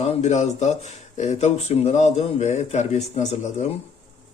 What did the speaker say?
Biraz da tavuk suyumdan aldım ve terbiyesini hazırladım.